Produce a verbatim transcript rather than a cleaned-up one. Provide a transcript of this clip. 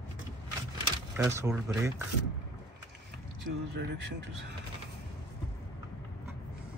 Press hold brake. Choose direction to.